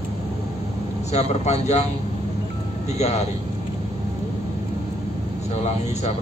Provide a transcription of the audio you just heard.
Saya perpanjang 3 hari. Saya ulangi, saya